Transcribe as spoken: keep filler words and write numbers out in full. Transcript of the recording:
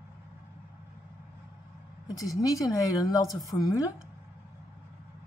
Het is niet een hele natte formule.